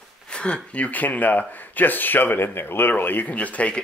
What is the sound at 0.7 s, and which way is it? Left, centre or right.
Speech, left.